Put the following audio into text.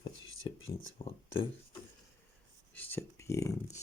25 zł. 25.